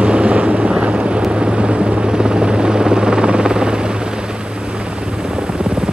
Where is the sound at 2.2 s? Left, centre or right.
Right.